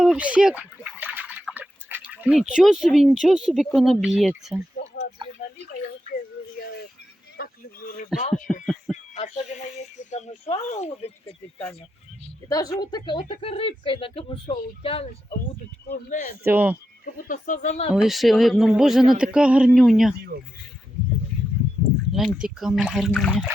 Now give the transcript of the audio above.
Вообще. Нічого собі, нічого собі, як вона б'ється. Того адреналина, я вообще я так люблю рыбалку. Особенно если камышовая удочка, тетя Таня. И даже вот такая рыбка и на камышовую тянешь, а удочку гнет. Все, Как будто сазана. лишили одну. Боже, вона така гарнюня. Гляньте, яка вона гарнюня.